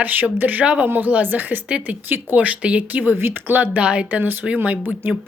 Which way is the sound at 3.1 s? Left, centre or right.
Right.